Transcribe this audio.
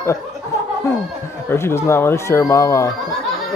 Hershey does not want to share mama.